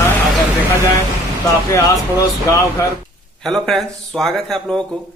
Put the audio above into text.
अगर देखा जाए तो आपके आस पड़ोस गांव घर। हेलो फ्रेंड्स, स्वागत है आप लोगों को।